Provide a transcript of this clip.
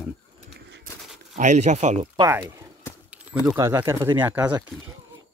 Aí ele já falou: pai, quando eu casar, quero fazer minha casa aqui.